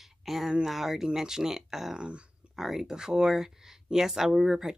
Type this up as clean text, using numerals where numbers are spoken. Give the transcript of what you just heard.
And I already mentioned it already before. Yes, I will